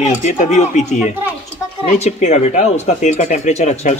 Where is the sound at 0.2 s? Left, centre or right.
Left.